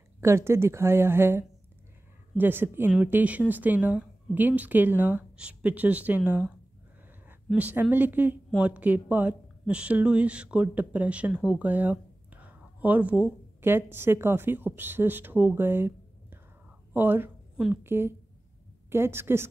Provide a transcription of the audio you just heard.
करते दिखाया है, जैसे कि इनविटेशंस देना, गेम्स खेलना, स्पीचेस देना। मिस एमिली की मौत के बाद मिस्टर लुइस को डिप्रेशन हो गया और वो कैट्स से काफ़ी ऑब्सेस्ड हो गए और उनके कैट्स के।